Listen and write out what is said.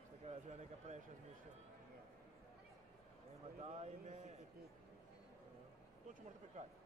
Šta kaže, ja neka previše razmišljam. Nema daj ne. To ću možda pri kraju.